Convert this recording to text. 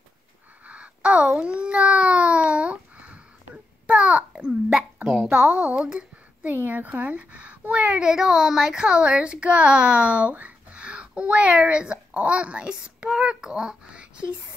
Oh no! Bawled the unicorn. Where did all my colors go? Where is all my sparkle? He